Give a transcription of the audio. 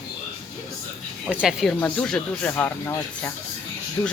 Оця фірма дуже-дуже гарна. Оця. Дуже.